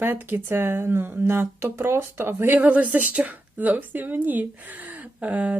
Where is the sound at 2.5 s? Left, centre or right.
Right.